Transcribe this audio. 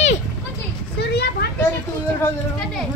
Surya.